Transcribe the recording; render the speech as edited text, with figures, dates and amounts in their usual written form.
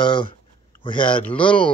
So we had little